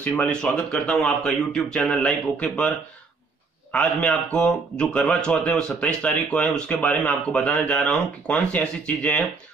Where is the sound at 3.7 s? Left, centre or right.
Centre.